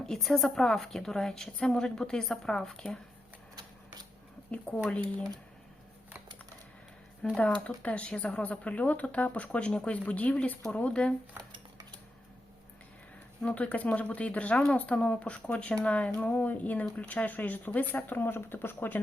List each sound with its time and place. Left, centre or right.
0.0 s a woman's voice: centre
4.5 s speech: left
7.3 s speech: left
13.4 s speech: left
18.3 s speech: left